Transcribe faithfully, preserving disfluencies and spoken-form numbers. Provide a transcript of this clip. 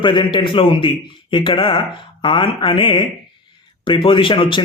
Present టెన్స్లో ఉంది. ఇక్కడ on అనే ప్రిపోజిషన్ వచ్చింది.